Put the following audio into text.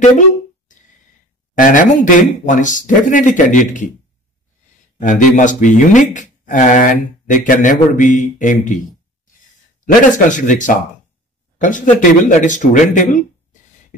Table, and among them one is definitely candidate key, and they must be unique and they can never be empty. Let us consider the example. Consider the table, that is student table. It